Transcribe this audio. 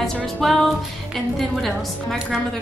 As well. And then what else? My grandmother